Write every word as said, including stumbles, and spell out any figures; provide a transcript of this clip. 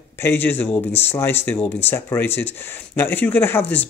pages, they've all been sliced, they've all been separated. Now, if you were gonna have this